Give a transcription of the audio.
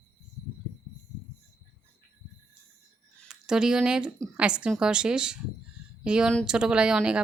তো রিয়নের আইসক্রিম খাওয়া শেষ। রিয়ন ছোটোবেলায় অনেক।